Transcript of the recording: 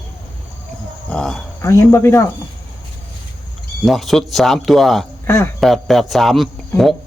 เอาเห็นบ่พี่น้อง เนาะชุดสามตัว ค่ะ 883 6